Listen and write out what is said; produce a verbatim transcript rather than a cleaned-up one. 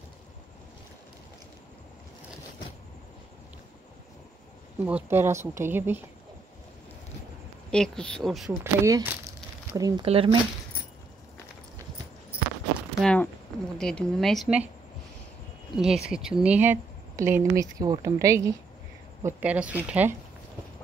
बहुत प्यारा सूट है ये भी। एक और सूट है ये क्रीम कलर में, मैं वो दे दूँगी मैं इसमें। ये इसकी चुन्नी है, प्लेन में इसकी बॉटम रहेगी। बहुत प्यारा सूट है।